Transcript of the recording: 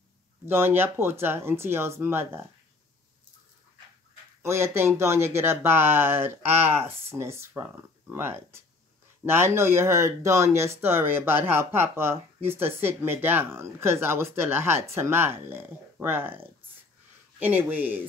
Doña Pota and Tio's mother. Where you think Doña get a bad assness from? Right. Now, I know you heard Doña's story about how Papa used to sit me down because I was still a hot tamale. Right. Anyways.